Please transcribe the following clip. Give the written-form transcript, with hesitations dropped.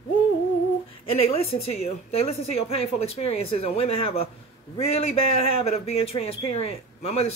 Woo! And they listen to you. They listen to your painful experiences, and women have a really bad habit of being transparent. My mother